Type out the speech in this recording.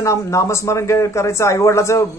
नामस्मरण करायचं, आईवडिलाचं.